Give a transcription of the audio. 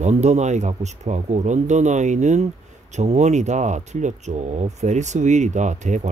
런던 아이 갖고 싶어하고 런던 아이는 정원이다. 틀렸죠. Ferris wheel이다.